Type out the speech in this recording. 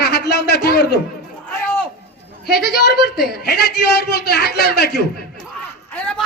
हात लावून दाखव तो. हे त्याच्यावर बोलतोय. ह्याच्या जीवावर बोलतोय, हात लावून दाखव.